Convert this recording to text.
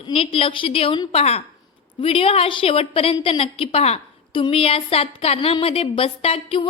नीट लक्ष देऊन पहा. व्हिडिओ हा शेवटपर्यंत नक्की पहा. तुम्ही या 7 कारणामध्ये बसता किंवा